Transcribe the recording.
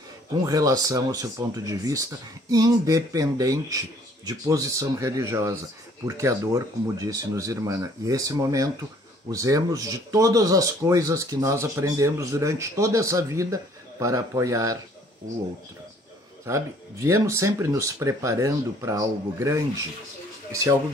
Com relação ao seu ponto de vista, independente de posição religiosa, porque a dor, como disse, nos irmana. E esse momento, usemos de todas as coisas que nós aprendemos durante toda essa vida para apoiar o outro. Sabe? Viemos sempre nos preparando para algo grande. Esse algo